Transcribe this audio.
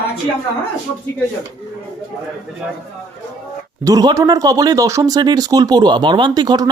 দুর্ঘটনার কবলে দশম শ্রেণীর স্কুল পড়ুয়া। মর্মান্তিক ঘটনা।